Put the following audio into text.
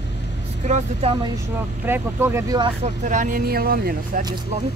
Skroz do tamo išlo, preko toga je bio asfalt, ranije nije lomljeno, sad je slomljeno.